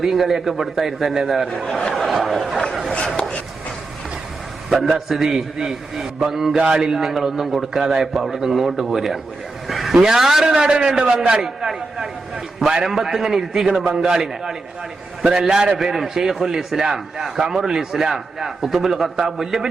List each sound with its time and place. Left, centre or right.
0.0 s a man's voice: centre
1.5 s speech: centre
3.2 s a sound: centre
4.7 s a man's voice: centre
9.6 s vehicle: centre
10.0 s a man's voice: centre
15.8 s a man's voice: centre